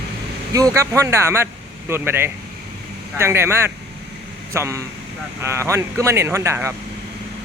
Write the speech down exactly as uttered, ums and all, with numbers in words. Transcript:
อยู่กับ Honda มาโดนไปได จังได้มา ซ่อมอ่าฮอนคือมาเน้น Honda ครับ